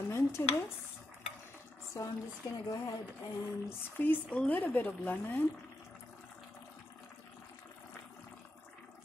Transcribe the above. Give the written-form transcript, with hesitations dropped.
Lemon to this. So I'm just gonna go ahead and squeeze a little bit of lemon.